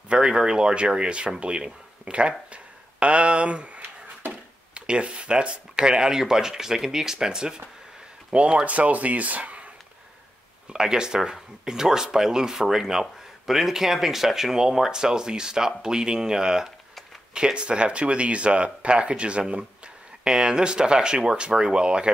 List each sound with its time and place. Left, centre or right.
0.1 s speech: centre
10.7 s speech: centre